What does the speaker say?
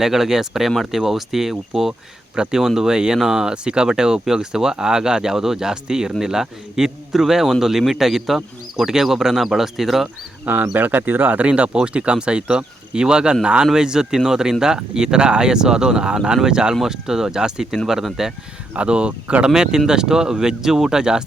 ಬೆಳೆಗಳಿಗೆ ಸ್ಪ್ರೇ ಮಾಡ್ತೀವಿ, ಔಷಧಿ, ಉಪ್ಪು ಪ್ರತಿಯೊಂದು ಏನು ಸಿಕ್ಕಾಪಟ್ಟೆ ಉಪಯೋಗಿಸ್ತೀವೋ ಆಗ ಅದು ಯಾವುದು ಜಾಸ್ತಿ ಇರಲಿಲ್ಲ. ಇದ್ರೂ ಒಂದು ಲಿಮಿಟಾಗಿತ್ತು. ಕೊಟ್ಟಿಗೆ ಗೊಬ್ಬರನ ಬಳಸ್ತಿದ್ರು, ಬೆಳ್ಕತ್ತಿದ್ರು, ಅದರಿಂದ ಪೌಷ್ಟಿಕಾಂಶ ಇತ್ತು. ಇವಾಗ ನಾನ್ ವೆಜ್ ತಿನ್ನೋದ್ರಿಂದ ಈ ಥರ ಆಯಾಸ, ಅದು non veg almost ಜಾಸ್ತಿ ತಿನ್ನಬಾರ್ದಂತೆ. ಅದು ಕಡಿಮೆ ತಿಂದಷ್ಟು ವೆಜ್ಜು ಊಟ ಜಾಸ್ತಿ.